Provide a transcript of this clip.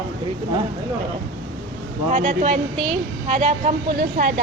Hada 20, hada 11.